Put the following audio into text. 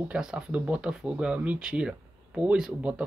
Que a SAF do Botafogo é uma mentira, pois o Botafogo.